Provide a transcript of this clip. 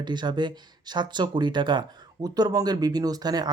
হিসাবে 720 টাকা। উত্তরবঙ্গের বিভিন্ন স্থানে।